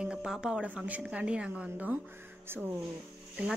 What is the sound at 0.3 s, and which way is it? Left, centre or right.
Speech, centre.